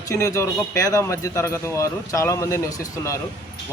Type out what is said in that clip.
నియోజకవర్గం పేద మధ్య తరగతి వారు చాలామంది నివసిస్తున్నారు.